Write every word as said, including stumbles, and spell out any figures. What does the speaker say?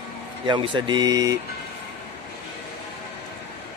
Yang bisa di.